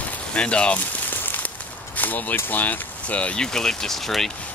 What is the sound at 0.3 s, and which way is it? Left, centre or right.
Speech, centre.